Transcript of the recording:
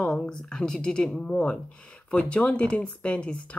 And you didn't mourn. For John didn't spend his